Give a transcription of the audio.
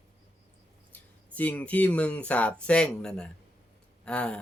สิ่งที่มึงสาปแช่งนั่นน่ะ